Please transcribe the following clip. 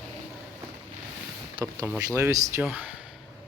Тобто можливістю.